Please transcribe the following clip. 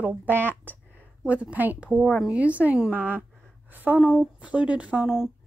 Little bat with a paint pour. I'm using my funnel, fluted funnel.